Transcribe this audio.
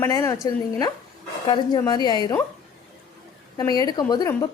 ரொம்ப நேரம் வச்சுருந்தீங்கன்னா கரிஞ்ச மாதிரி ஆயிரும். நம்ம எடுக்கும்போது ரொம்ப